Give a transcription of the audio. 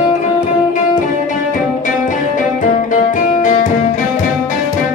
(no speech)